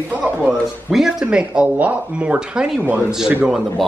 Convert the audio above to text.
Thought was, we have to make a lot more tiny ones to go in the box.